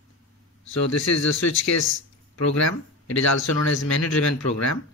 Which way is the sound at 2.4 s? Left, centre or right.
Left.